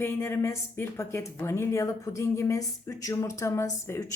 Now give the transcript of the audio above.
Peynirimiz, bir paket vanilyalı pudingimiz, 3 yumurtamız ve 3